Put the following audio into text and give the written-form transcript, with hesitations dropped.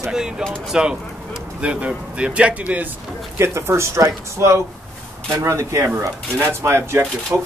So the objective is get the first strike slow, then run the camber up. And that's my objective.